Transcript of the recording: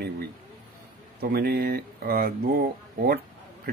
नहीं हुई। तो मैंने दो और।